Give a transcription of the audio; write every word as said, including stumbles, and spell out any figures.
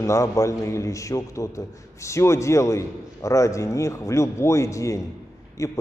Больные или еще кто-то. Все делай ради них в любой день. И